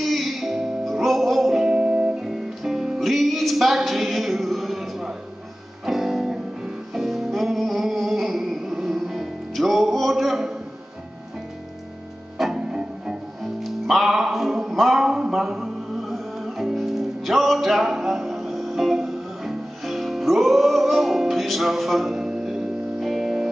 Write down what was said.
The road leads back to you. Georgia, my, Georgia, road peace of fun.